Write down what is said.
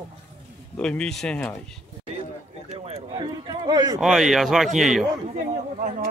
R$ 2.100. Olha aí as vaquinhas aí, ó.